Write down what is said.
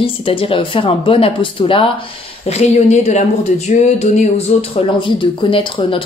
C'est-à-dire faire un bon apostolat, rayonner de l'amour de Dieu, donner aux autres l'envie de connaître notre